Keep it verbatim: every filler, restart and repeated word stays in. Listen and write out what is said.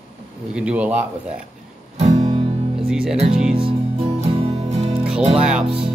We can do a lot with that. As these energies collapse.